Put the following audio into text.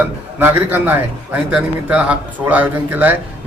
नागरिकांना आहे आणि त्यानिमित्तानं हा सोहळा आयोजन केला आहे.